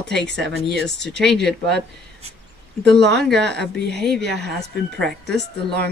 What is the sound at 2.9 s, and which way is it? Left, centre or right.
Speech, right.